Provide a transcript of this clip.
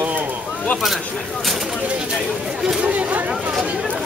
Во, Афанасий.